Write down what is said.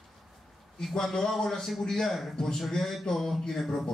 Y cuando hago la seguridad es responsabilidad de todos, tiene propósito.